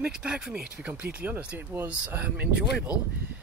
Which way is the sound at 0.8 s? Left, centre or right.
Right.